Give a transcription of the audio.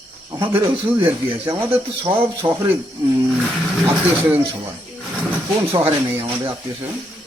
আমাদের অসুবিধার কি আছে? আমাদের তো সব শহরে আত্মীয় স্বজন সবাই, কোন শহরে নেই আমাদের আত্মীয় স্বজন?